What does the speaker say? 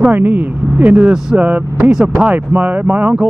My knee into this piece of pipe. My uncle